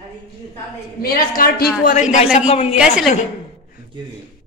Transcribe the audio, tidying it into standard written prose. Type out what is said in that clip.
मेरा स्कार ठीक हुआ था, इधर लगी। कैसे लगी?